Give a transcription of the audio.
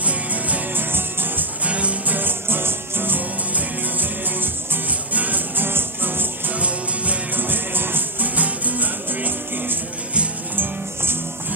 (no speech)